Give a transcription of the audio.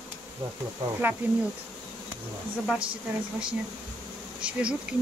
Zachlapało. Chlapie miód. Zobaczcie teraz właśnie świeżutki.